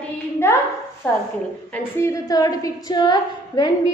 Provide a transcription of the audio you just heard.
In the circle. And see the third picture. When we